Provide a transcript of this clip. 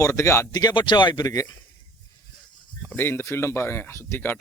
போகிறதுக்கு அதிகபட்ச வாய்ப்பு இருக்குது. அப்படியே இந்த ஃபீல்டும் பாருங்கள், சுற்றி காட்டுறேன்.